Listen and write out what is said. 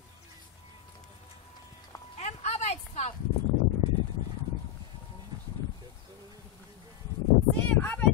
M. Arbeitstrapp. C. Im.